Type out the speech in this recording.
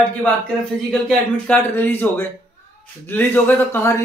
की बात करें, फिजिकल के admit card release हो गए तो कहाँ?